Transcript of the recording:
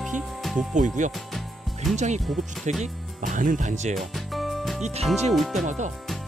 돋보이고요. 굉장히 고급 주택이 많은 단지예요. 이 단지에 올 때마다